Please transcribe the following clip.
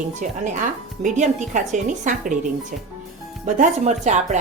છે અને આ મીડિયમ તીખા છે એની સાંકડી રિંગ છે. બધા જ મરચાં આપણે.